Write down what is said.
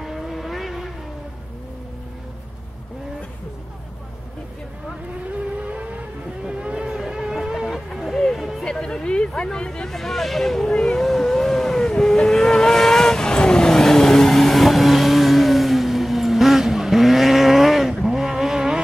Cette nuit, ah non, mais.